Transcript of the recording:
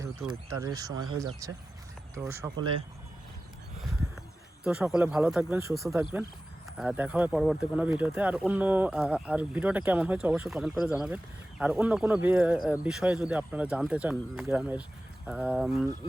যেহেতু ইফতারের সময় হয়ে যাচ্ছে। তো সকলে ভালো থাকবেন, সুস্থ থাকবেন। দেখা হবে পরবর্তী কোনো ভিডিওতে। আর ভিডিওটা কেমন হয়েছে অবশ্যই কমেন্ট করে জানাবেন। আর অন্য কোনো বিষয়ে যদি আপনারা জানতে চান গ্রামের।